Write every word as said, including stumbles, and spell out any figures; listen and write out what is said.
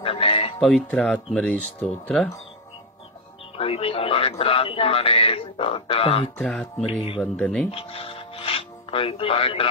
ಪವಿತ್ರ ಆತ್ಮರೇ ಸ್ತೋತ್ರ. ಪವಿತ್ರಾತ್ಮರೇ ಸ್ತೋತ್ರ. ಪವಿತ್ರ ಆತ್ಮರೇ ವಂದನೆ. ಪವಿತ್ರ.